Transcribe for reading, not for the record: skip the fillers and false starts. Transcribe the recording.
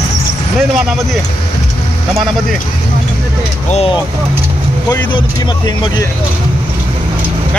ꯅꯣꯏ ꯅꯃꯥꯟꯅꯕꯗꯤ? ꯅꯃꯥꯟꯅꯕꯗꯤ? ꯑꯣ, ꯑꯩꯈꯣꯏꯒꯤꯗꯣ ꯅꯨꯄꯤ ꯑꯃ ꯊꯦꯡꯕꯒꯤ꯫